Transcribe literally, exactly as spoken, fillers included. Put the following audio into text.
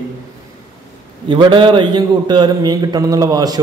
ഇവിടെ റയ്യും കൂട്ടുകാരും മീൻ കിട്ടണം എന്നുള്ള വാശി.